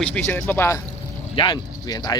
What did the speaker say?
Special at baba. Yan, uwi tayo.